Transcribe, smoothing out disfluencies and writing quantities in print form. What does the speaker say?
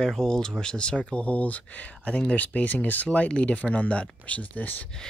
Holes versus circle holes. I think their spacing is slightly different on that versus this.